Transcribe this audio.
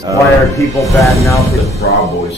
Why are people bad mouthing? The Proud Boys.